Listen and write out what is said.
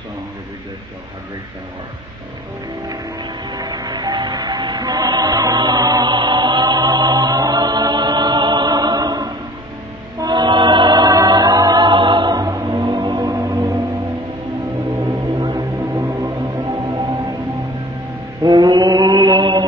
Song here we just called How Great Thou Art. O Lord.